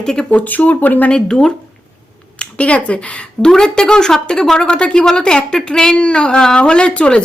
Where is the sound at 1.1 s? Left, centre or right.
Centre.